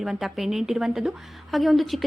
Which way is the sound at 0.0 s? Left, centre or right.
Centre.